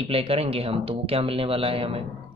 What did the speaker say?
Apply करेंगे हम तो वो क्या मिलने वाला है हमें?